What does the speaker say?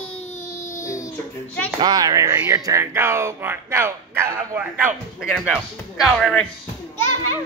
All right, Ray Ray, your turn. Go, boy, go, go, boy, go. Look at him go. Go, Ray Ray. Go.